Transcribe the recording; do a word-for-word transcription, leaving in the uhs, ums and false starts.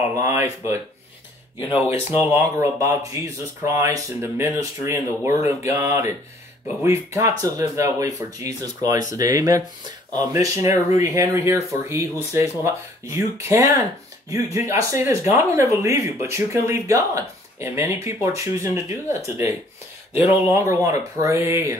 Our life, but you know, it's no longer about Jesus Christ and the ministry and the Word of God. And, but we've got to live that way for Jesus Christ today. Amen. Uh, Missionary Rudy Henry here for He Who Saves Will Not. You can. You, you. I say this, God will never leave you, but you can leave God. And many people are choosing to do that today. They no longer want to pray and